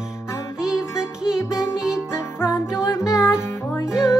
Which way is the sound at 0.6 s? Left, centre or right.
Centre.